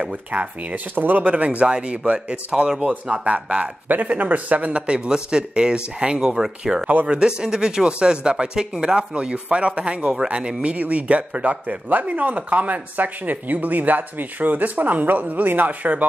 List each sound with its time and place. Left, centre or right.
0.0 s speech: right